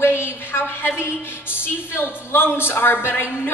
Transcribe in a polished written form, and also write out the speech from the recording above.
Wave, how heavy sea-filled lungs are, but I know.